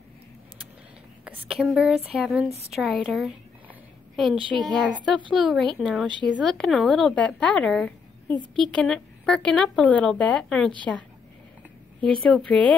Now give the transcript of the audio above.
Because Kimber is having Strider, and she has the flu right now. She's looking a little bit better. He's peeking, perking up a little bit, aren't ya? You're so pretty.